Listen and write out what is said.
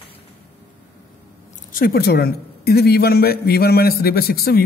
So ఇప్పుడు చూడండి, ఇది v1 by v1 minus 3 by 6, v.